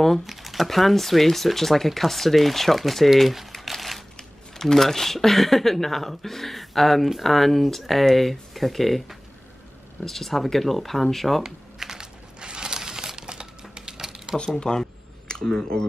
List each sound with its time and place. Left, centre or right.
0.3 s speech: centre
3.2 s crumpling: centre
4.2 s speech: centre
10.0 s speech: centre
11.4 s crumpling: centre
14.4 s speech: centre